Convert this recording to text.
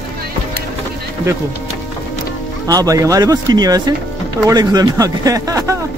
देखो। हाँ भाई हमारे बस की नहीं है वैसे, पर बड़े खतरनाक है।